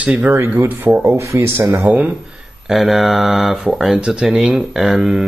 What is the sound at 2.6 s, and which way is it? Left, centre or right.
Speech, centre.